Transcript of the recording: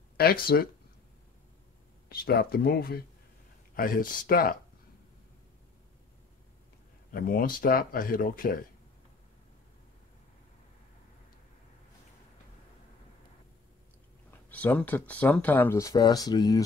Exit, stop the movie. I hit stop. I'm on stop, I hit OK. Sometimes it's faster to use